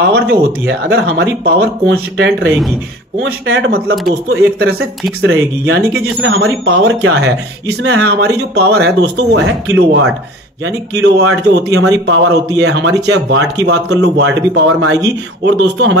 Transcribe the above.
Power जो होती है, अगर हमारी पावर कांस्टेंट रहेगी, कांस्टेंट मतलब दोस्तों एक तरह से फिक्स रहेगी, यानी कि जिसमें हमारी पावर क्या है, इसमें है हमारी जो पावर है दोस्तों वो है किलोवाट, यानी किलोवाट जो होती है हमारी पावर होती है हमारी, चाहे वाट की बात कर लो, वाट भी पावर में आएगी, और दोस्तों हमारी।